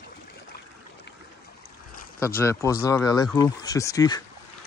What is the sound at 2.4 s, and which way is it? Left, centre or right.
Speech, centre.